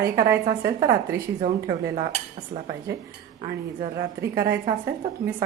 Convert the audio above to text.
करायचा असेल तर रात्री शिजवून ठेवलेला असला पाहिजे आणि जर रात्री करायचा असेल तर तुम्ही.